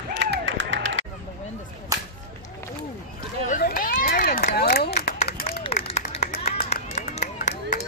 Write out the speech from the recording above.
The wind is picking. Ooh. There you go.